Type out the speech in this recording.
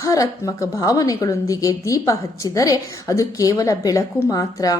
ಸಕಾರಾತ್ಮಕ ಭಾವನೆಗಳೊಂದಿಗೆ ದೀಪ ಹಚ್ಚಿದರೆ ಅದು ಕೇವಲ ಬೆಳಕು ಮಾತ್ರ.